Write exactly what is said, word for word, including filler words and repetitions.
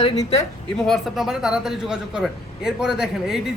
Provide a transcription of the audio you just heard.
নিতে imo WhatsApp নাম্বারে তাড়াতাড়ি যোগাযোগ করবেন। এরপরে দেখেন এই।